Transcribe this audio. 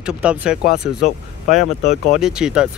Trung tâm xe qua sử dụng và em tới có địa chỉ tại.